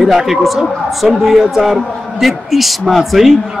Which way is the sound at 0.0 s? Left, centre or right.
Centre.